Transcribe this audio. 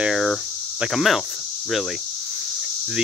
They're like a mouth, really.